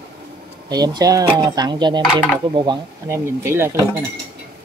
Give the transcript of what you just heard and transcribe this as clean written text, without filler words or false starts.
Thì em sẽ tặng cho anh em thêm một cái bộ phận, anh em nhìn kỹ lại cái lục này nè.